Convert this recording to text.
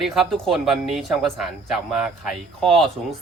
ดีครับทุกคนวันนี้ช่างประสานจะมาไขข้อสง